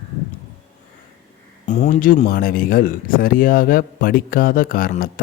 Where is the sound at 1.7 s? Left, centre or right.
Left.